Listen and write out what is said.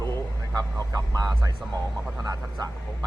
รู้นะครับเอากลับมาใส่สมองมาพัฒนาทักษะของเขาไป